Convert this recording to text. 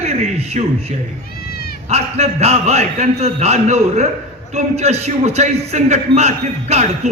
रे शिवशाही. असलं 10 बायकांचं 10 नवर तुमच्या शिवशाही संकट मातीत गाडतो.